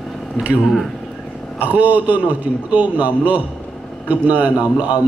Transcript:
Ikehu akhoto no timi kutomo no amlo, küpüna no amlo.